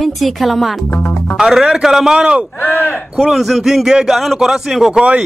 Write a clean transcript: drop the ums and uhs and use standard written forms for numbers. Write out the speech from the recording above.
Xubintii Kalamaan. Arreer Kalamaanow, kulun sintiin geega ananu korasiinku kooy.